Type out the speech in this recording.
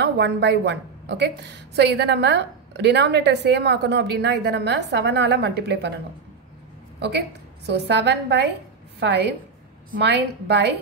1 by 1. Okay, so இதை நம்ம denominator same ஆக்கணும் அப்படின்னா இதை நம்ம 7ஆல் மல்டிப்ளை பண்ணணும். Okay, so 7 by 5 by.